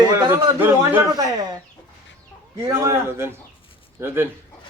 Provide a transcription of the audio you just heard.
তারা অনলাইন তাই কি? দেন দেন।